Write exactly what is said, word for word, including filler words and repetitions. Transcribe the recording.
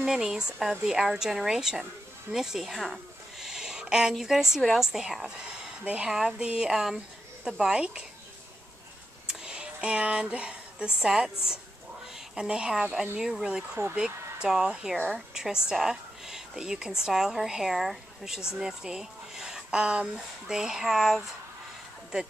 Minis of the Our Generation. Nifty, huh? And you've got to see what else they have. They have the, um, the bike and the sets, and they have a new really cool big doll here, Trista, that you can style her hair, which is nifty. Um, they have the